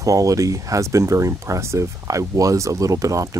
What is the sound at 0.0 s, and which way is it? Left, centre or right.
Speech, right.